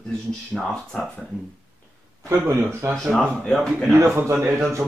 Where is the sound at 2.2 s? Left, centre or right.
Right.